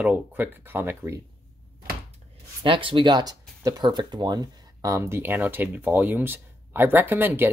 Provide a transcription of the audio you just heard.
Little quick comic read. Next, we got the Perfect One, the annotated volumes. I recommend getting.